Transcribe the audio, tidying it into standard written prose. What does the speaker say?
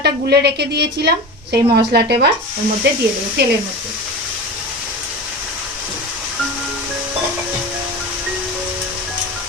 গুলে রেখে দিয়েছিলাম, সেই মশলাটা এবার ওর মধ্যে দিয়ে দেবো, তেলের মধ্যে।